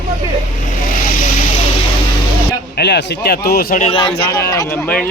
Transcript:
એટલે સિત્યા તું સડી જાય. જાણે.